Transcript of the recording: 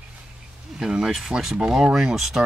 Get a nice flexible O-ring. We'll start.